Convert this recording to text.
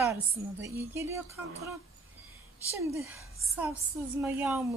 Ağrısına da iyi geliyor kantaron. Şimdi saf sızma yağımı.